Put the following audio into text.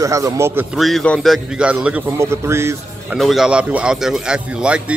Have the Mocha 3s on deck if you guys are looking for Mocha 3s. I know we got a lot of people out there who actually like these.